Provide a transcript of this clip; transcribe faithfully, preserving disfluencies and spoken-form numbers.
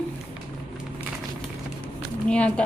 Ni agak.